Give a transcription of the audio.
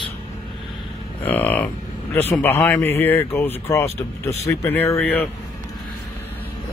This one behind me here goes across the sleeping area.